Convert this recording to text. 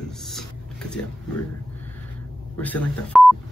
Because yeah, we're still like that.